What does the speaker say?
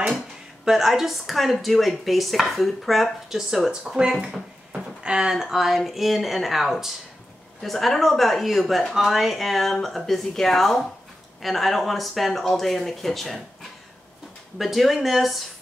But I just kind of do a basic food prep just so it's quick and I'm in and out. Because I don't know about you, but I am a busy gal and I don't want to spend all day in the kitchen. But doing this